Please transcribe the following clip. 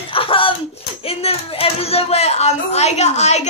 In the episode where I got.